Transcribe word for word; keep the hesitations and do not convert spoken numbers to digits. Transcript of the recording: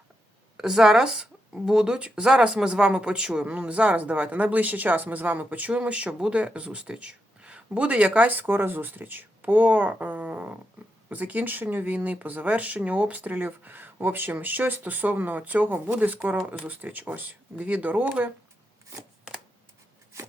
Зараз будуть, зараз ми з вами почуємо, ну не зараз, давайте, найближчий час ми з вами почуємо, що буде зустріч. Буде якась скоро зустріч по е, закінченню війни, по завершенню обстрілів. В общем, щось стосовно цього буде скоро зустріч. Ось, дві дороги.